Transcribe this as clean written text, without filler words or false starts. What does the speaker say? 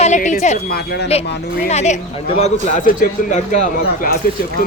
వాళ్ళ టీచర్. మాట్లాడానమ్మా, నువ్వు అదే. అంటే మాకు క్లాసెస్ చెప్తుంది అక్క, మాకు క్లాసెస్ చెప్తుంది.